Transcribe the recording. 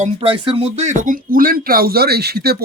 কম প্রাইসের মধ্যে এরকম উলেন ট্রাউজার এই শীতে।